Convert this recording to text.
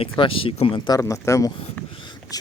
Найкращий коментар на тему.